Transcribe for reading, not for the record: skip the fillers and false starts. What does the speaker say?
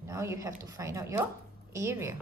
Now you have to find out your area.